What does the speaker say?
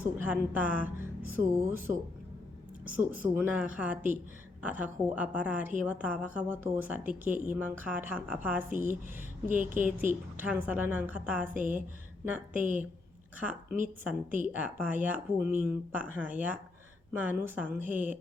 sudantā susunāgāti. Atha kho aparā devatā bhagavato santike imaṃ gāthaṃ abhāsi: Ye keci buddhaṃ saraṇaṃ gatāse, na te gamissanti apāyabhūmiṃ, pahāya mānusaṃ